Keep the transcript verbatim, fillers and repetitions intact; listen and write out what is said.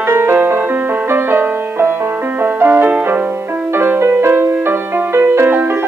(no speech)